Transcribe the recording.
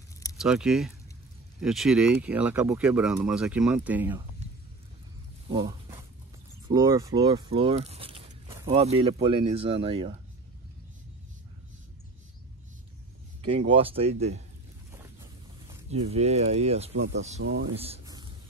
Só que eu tirei, que ela acabou quebrando, mas aqui mantém, ó. Ó, flor, flor, flor. Ó a abelha polinizando aí, ó. Quem gosta aí de ver aí as plantações.